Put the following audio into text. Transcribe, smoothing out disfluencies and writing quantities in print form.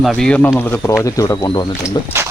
നവീകരണം എന്നുള്ളൊരു പ്രോജക്റ്റ് ഇവിടെ കൊണ്ടുവന്നിട്ടുണ്ട്.